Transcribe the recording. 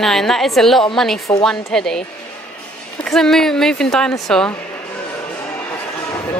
That is a lot of money for one teddy. Look at the moving dinosaur.